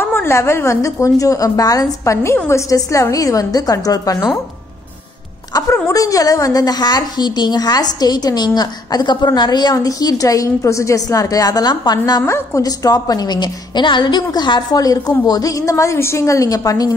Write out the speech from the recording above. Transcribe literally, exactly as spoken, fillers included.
Hormone level வந்து கொஞ்சம் balance பண்ணி உங்கள் ஸ்ட்ரெஸ் லெவலையும் இது வந்து கண்ட்ரோல் பண்ணும். அப்புறம் முடிஞ்ச அளவு வந்து அந்த hair heating, hair straightening, அதுக்கப்புறம் நிறைய வந்து ஹீட் ட்ரையிங் ப்ரொசீஜர்ஸ்லாம் இருக்குது, அதெல்லாம் பண்ணாமல் கொஞ்சம் ஸ்டாப் பண்ணி வைங்க. ஏன்னா ஆல்ரெடி உங்களுக்கு ஹேர் ஃபால் இருக்கும்போது இந்த மாதிரி விஷயங்கள் நீங்கள் பண்ணீங்கன்னா.